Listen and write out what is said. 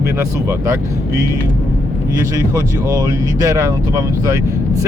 Nasuwa, tak? I jeżeli chodzi o lidera, no to mamy tutaj